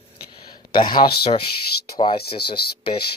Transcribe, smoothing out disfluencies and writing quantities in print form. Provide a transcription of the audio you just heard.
The house searched twice is suspicious.